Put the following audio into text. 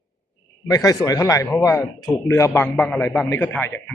ไม่ค่อยสวยเท่าไหร่เพราะว่าถูกเรือบังบ้างอะไรบ้างนี่ก็ถ่ายจากทาง